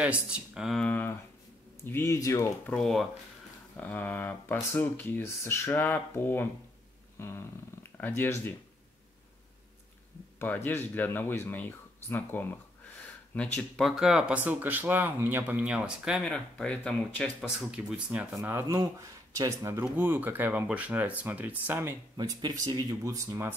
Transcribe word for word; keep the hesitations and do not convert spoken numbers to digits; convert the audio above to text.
Часть э, видео про э, посылки из США по э, одежде. По одежде для одного из моих знакомых. Значит, пока посылка шла, у меня поменялась камера, поэтому часть посылки будет снята на одну, часть на другую. Какая вам больше нравится, смотрите сами. Но теперь все видео будут сниматься.